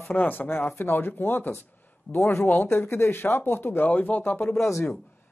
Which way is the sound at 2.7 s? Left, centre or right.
Left.